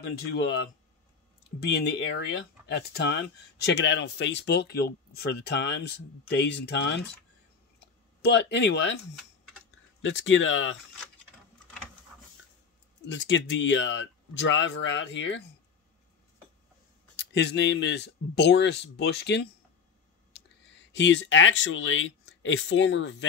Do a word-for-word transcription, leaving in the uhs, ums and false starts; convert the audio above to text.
Happen to uh, be in the area at the time, check it out on Facebook. You'll for the times, days and times. But anyway, let's get uh, let's get the uh, driver out here. His name is Boris Bushkin. He is actually a former